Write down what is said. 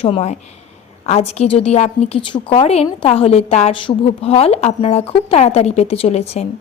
সময়। আজকে যদি আপনি কিছু করেন তাহলে তার শুভ ফল আপনারা খুব তাড়াতাড়ি পেতে চলেছেন।